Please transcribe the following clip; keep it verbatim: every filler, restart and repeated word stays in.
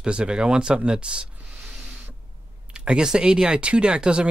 Specific. I want something that's, I guess the A D I two D A C doesn't